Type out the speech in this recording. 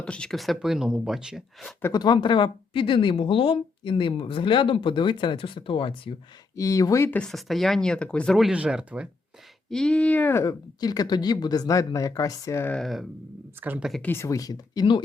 Трошечки все по-иному бачить. Так от вам треба під іним углом, іним взглядом подивитися на цю ситуацію і вийти з состояння такої, з ролі жертви. І тільки тоді буде знайдена якась, скажімо так, якийсь вихід. І, ну,